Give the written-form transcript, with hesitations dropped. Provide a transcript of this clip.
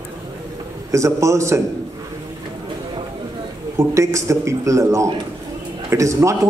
Is a person who takes the people along. It is not